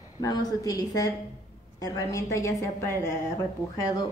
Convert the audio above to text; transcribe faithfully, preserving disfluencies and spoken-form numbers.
Vamos a utilizar herramienta ya sea para repujado.